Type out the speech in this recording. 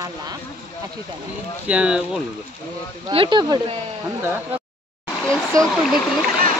YouTube. ಅಂದ. Soap ಬೇಕಿಲ್ಲ.